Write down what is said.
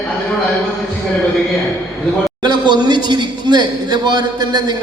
അതിനോടനുബന്ധിച്ച് ഇങ്ങനെ വരികയാണ്. അതുപോലെ നിങ്ങളൊക്കെ ഒന്നിച്ചിരിക്കുന്ന ഇതുപോലെ തന്നെ. നിങ്ങൾ.